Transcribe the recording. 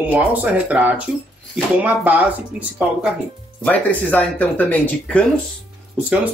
Como alça retrátil e como a base principal do carrinho. Vai precisar então também de canos. Os canos.